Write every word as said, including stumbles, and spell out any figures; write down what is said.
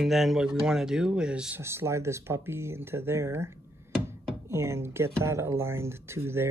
And then what we want to do is slide this puppy into there and get that aligned to there.